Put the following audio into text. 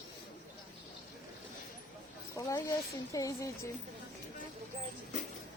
Kolay gelsin teyzeciğim.